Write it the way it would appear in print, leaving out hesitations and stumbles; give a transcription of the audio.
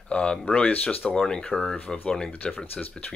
Really, it's just a learning curve of learning the differences between